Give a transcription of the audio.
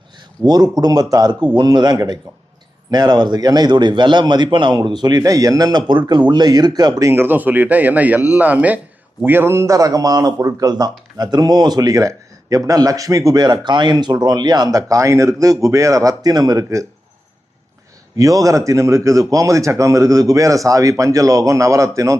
ஒரு குடும்பத்தாருக்கு ஒன்று தான் கிடைக்கும் நேராக வருது. ஏன்னா இதோடைய விலை மதிப்பை நான் உங்களுக்கு சொல்லிட்டேன், என்னென்ன பொருட்கள் உள்ளே இருக்குது அப்படிங்கிறதும் சொல்லிட்டேன். ஏன்னா எல்லாமே உயர்ந்த ரகமான பொருட்கள் தான். நான் திரும்பவும் சொல்லிக்கிறேன். எப்படின்னா லக்ஷ்மி குபேர காயின் சொல்கிறோம் இல்லையா, அந்த காயின் இருக்குது, குபேர ரத்தினம் இருக்குது, யோக ரத்தினம் இருக்குது, கோமதி சக்கரம் இருக்குது, குபேர சாவி, பஞ்சலோகம், நவரத்தினம்,